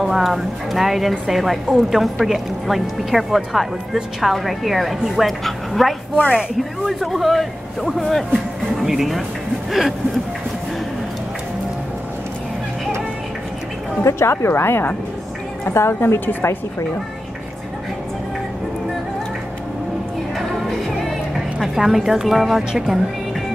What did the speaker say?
Mary didn't say like, oh, don't forget, like, be careful, it's hot. It was this child right here, and he went right for it. He's like, oh, it's so hot, so hot. I'm eating it. Good job, Uriah. I thought it was gonna be too spicy for you. Our family does love our chicken.